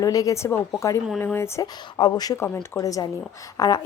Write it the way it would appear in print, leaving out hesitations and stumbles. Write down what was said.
লেগেছে বা উপকারী মনে হয়েছে অবশ্যই কমেন্ট করে জানিও। আর।